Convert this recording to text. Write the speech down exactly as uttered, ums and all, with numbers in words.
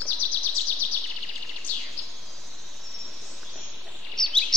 (no speech)